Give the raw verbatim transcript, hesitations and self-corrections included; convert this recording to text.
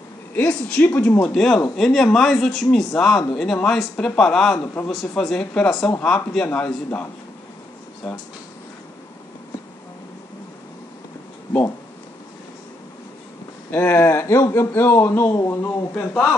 Esse tipo de modelo, ele é mais otimizado, ele é mais preparado para você fazer recuperação rápida e análise de dados, certo? Bom, é, eu, eu, eu no, no Pentaho,